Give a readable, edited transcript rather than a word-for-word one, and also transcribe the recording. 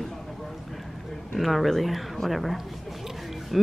Not really, whatever.